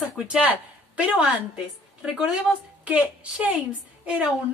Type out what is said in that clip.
A escuchar, pero antes, recordemos que James era un